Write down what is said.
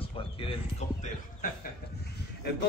Cualquier helicóptero. Entonces,